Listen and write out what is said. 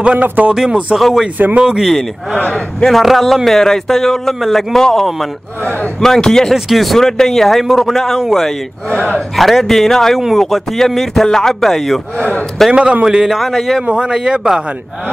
Naftoodii musaqo weyse moogiyiin. Nin harraad la meeraystay oo la malagmoo ooman, maankiyo xiskiisuna dhan yahay, muruqna aan waayin, xareeddiina ay u muuqatiyo miirta la cabbaayo, daymada muliilicanayee muhanayee baahan.